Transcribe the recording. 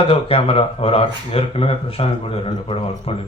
Camera, அவர் ஏற்கனவே பிரசாந்த் கூட ரெண்டு படம் ஒர்க் பண்ணி.